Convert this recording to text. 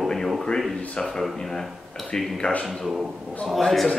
In your career, did you suffer, you know, a few concussions or some I had some